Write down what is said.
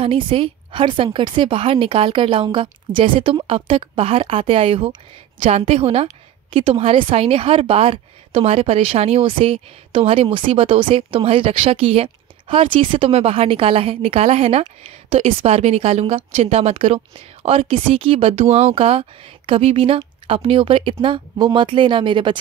आसानी से हर संकट से बाहर निकाल कर लाऊंगा, जैसे तुम अब तक बाहर आते आए हो। जानते हो ना कि तुम्हारे साईं ने हर बार तुम्हारे परेशानियों से, तुम्हारी मुसीबतों से तुम्हारी रक्षा की है, हर चीज़ से तुम्हें बाहर निकाला है, निकाला है ना, तो इस बार भी निकालूंगा, चिंता मत करो। और किसी की बद्दुआओं का कभी भी ना अपने ऊपर इतना वो मत लेना मेरे बच्चे।